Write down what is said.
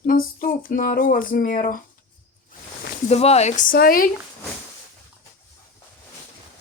Наступна розмір 2XL.